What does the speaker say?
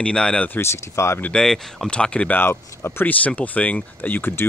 99 out of 365, and today I'm talking about a pretty simple thing that you could do.